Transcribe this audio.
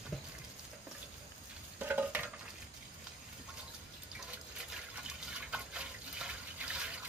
(no speech)